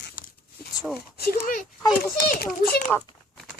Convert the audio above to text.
그쵸. 지금은 아, 이거 1시 50.